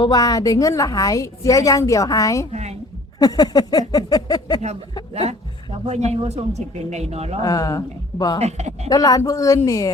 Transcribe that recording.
ว่าได้เงินละหาย เสียอย่างเดียวหาย หาย ถ้าแล้วถ้าพ่อใหญ่บ่ส่งสิเป็นไดนอรอ เออ บ่แล้วหลานผู้อื่นนี่